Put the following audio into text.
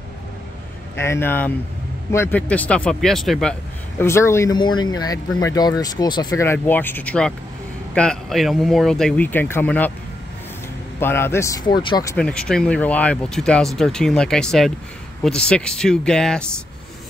And went and picked this stuff up yesterday, but it was early in the morning and I had to bring my daughter to school, so I figured I'd wash the truck. Got, you know, Memorial Day weekend coming up. But this Ford truck's been extremely reliable. 2013, like I said, with the 6.2 gas.